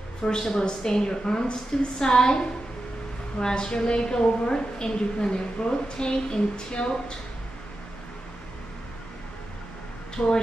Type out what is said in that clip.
First of all, extend your arms to the side, cross your leg over, and you're going to rotate and tilt towards.